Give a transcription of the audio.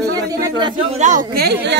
Tiene creatividad, ¿ok?